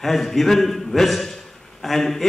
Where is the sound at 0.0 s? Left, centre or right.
Centre.